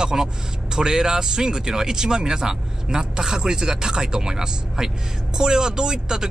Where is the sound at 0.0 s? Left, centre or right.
Right.